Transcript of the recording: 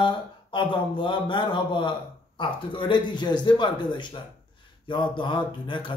Adamlığa merhaba. Artık öyle diyeceğiz değil mi arkadaşlar? Ya daha düne kadar.